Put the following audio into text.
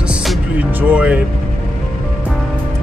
Just simply enjoy.